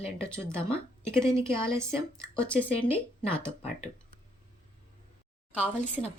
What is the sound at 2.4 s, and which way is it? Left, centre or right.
Speech, centre.